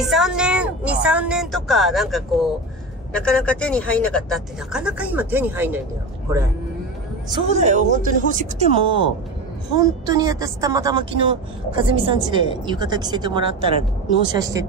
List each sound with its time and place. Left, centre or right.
0.0 s speech: centre
7.2 s a woman's voice: centre